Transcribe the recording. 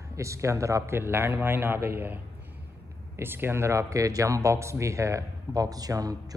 इसके अंदर आपके लैंड माइन आ गई है, इसके अंदर आपके जंप बॉक्स भी है, बॉक्स जंप।